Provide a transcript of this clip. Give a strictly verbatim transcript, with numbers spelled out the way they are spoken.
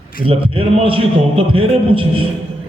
એટલે ફેર મળશે તો હું તો ફેરે પૂછીશ.